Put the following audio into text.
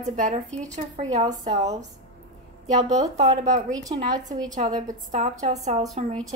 A better future for y'allselves. Y'all both thought about reaching out to each other, but stopped yourselves from reaching